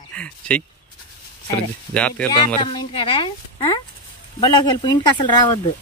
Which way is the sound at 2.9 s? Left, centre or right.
Centre.